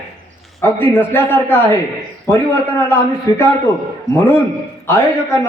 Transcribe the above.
अगदी नसल्यासारखं आहे. परिवर्तनाला आम्ही स्वीकारतो, म्हणून आयोजकांना.